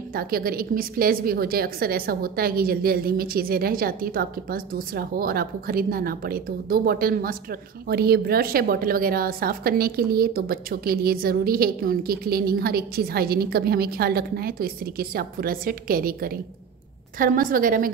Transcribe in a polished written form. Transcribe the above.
ताकि अगर एक मिसप्लेस भी हो जाए, अक्सर ऐसा होता है कि जल्दी जल्दी में चीज़ें रह जाती है, तो आपके पास दूसरा हो और आपको ख़रीदना ना पड़े। तो 2 बॉटल मस्ट रखें। और ये ब्रश है बॉटल वगैरह साफ़ करने के लिए, तो बच्चों के लिए ज़रूरी है कि उनकी क्लीनिंग, हर एक चीज़ हाइजीनिक का भी हमें ख्याल रखना है। तो इस तरीके से आप पूरा सेट कैरी करें। थर्मस वगैरह में।